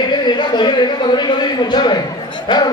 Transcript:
Viene llegando el amigo Didimo Chávez. Claro.